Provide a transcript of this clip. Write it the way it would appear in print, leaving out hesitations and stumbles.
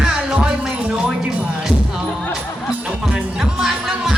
500แม่งน้อยชิบหาย อ๋อ น้ำมัน น้ำมันน้ำมั